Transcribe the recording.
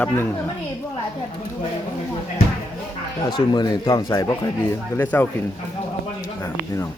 ดับหนึ่ง ถ้าซุมื้อนี้ท้องไส้บ่ค่อยดีก็เลยเซากิน พี่น้อง